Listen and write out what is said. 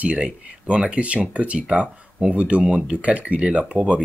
Dans la question petit a, on vous demande de calculer la probabilité.